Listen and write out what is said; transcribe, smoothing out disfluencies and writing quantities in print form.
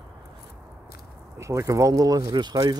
Lekker wandelen, rust geven.